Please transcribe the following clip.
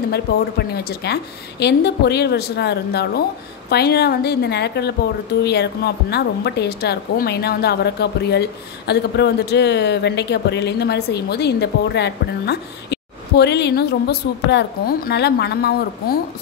இந்த மாதிரி பவுடர் பண்ணி வச்சுருக்கேன். எந்த பொரியல் வெர்ஷனாக இருந்தாலும் ஃபைனலாக வந்து இந்த நிலக்கடலை பவுடர் தூவி இறக்கணும் அப்படின்னா ரொம்ப டேஸ்ட்டாக இருக்கும். மெயினாக வந்து அவரைக்காய் பொரியல், அதுக்கப்புறம் வந்துட்டு வெண்டைக்காய் பொரியல், இந்த மாதிரி செய்யும்போது இந்த பவுடரை ஆட் பண்ணணும்னா பொரியல் இன்னும் ரொம்ப சூப்பராக இருக்கும், நல்லா மணமாகவும் இருக்கும்.